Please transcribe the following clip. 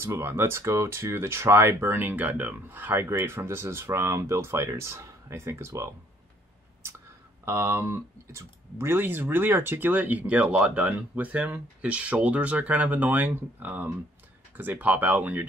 Let's move on. Let's go to the Tri-Burning Gundam. High grade from, this is from Build Fighters, I think, as well. He's really articulate. You can get a lot done with him. His shoulders are kind of annoying because they pop out when you're